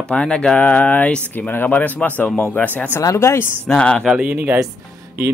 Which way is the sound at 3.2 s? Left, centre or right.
Left.